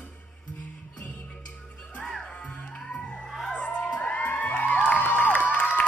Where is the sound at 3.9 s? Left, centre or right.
Left.